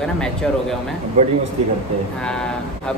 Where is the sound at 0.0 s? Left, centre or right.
Centre.